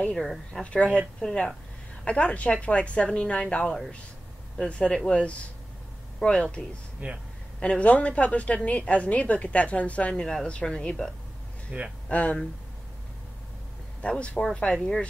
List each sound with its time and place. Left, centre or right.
0.1 s speech: centre
1.2 s a woman's voice: left
7.0 s speech: right
7.6 s a woman's voice: left
10.2 s speech: centre
11.7 s speech: right
12.1 s a woman's voice: left
14.0 s a woman's voice: left